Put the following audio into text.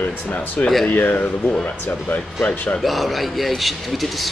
And that. I saw you at the Water Rats the other day. Great show. Oh, right, yeah. We did this.